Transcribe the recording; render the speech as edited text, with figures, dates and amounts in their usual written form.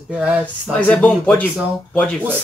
CPF, Estado Mas é bom, pode.